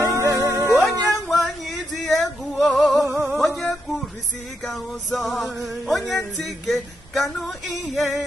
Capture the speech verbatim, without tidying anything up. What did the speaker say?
Onye nwe anyị dị egwu o, onye kwuru isi ga ụzọ, onye ntị ike kanụ ihe.